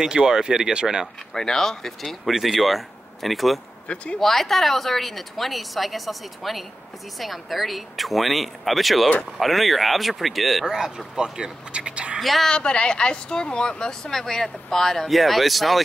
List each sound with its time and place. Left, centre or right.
0.0 s speech: centre
1.3 s speech: centre
2.0 s a woman's voice: centre
3.9 s speech: left
4.2 s a woman's voice: centre
10.6 s speech: centre
11.7 s a sound: right
12.2 s a woman's voice: centre
12.4 s speech: left
15.0 s a woman's voice: centre